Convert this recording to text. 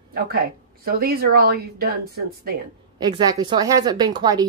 Okay, so these are all you've done since then. Exactly. So it hasn't been quite a